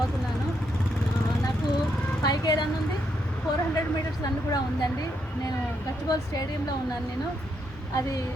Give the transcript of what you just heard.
అవుతున్నాను. నాకు 5K run ఉంది, 400 మీటర్స్ రన్ కూడా ఉందండి. నేను గచ్చిబౌలి స్టేడియంలో ఉన్నాను. నేను అది.